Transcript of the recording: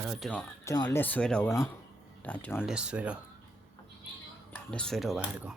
တော့ကျွန်တော်လက်ဆွဲတော်ပေါ့နော်။ဒါကျွန်တော်လက်ဆွဲတော်လက်ဆွဲတော်ပါဒီကောင်။